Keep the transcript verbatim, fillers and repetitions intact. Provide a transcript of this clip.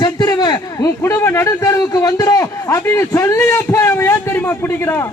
செத்துருவேன், உன் குடும்ப நடுத்தருவுக்கு வந்துரும் அப்படின்னு சொல்லியே போய் அவன் ஏன் தெரியுமா குடிக்கிறான்?